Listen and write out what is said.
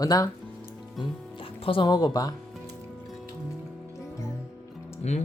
나? 딱 퍼서 먹어봐.